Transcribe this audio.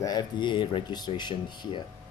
The FDA registration here.